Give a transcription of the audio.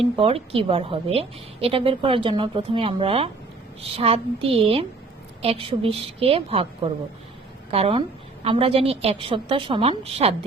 পর কী বার হবে এটা বের করার জন্য প্রথমে আমরা 7 দিয়ে 120কে ভাগ করব, কারণ আমরা জানি এক সপ্তাহ সমান 7 দিন।